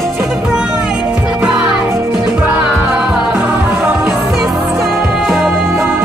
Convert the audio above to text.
To the bride, to the bride, to the bride. From your sister.